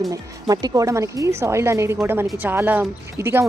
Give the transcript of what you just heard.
ఉన్నాయి. మట్టి కూడా మనకి సాయిల్ అనేది కూడా మనకి చాలా ఇదిగా.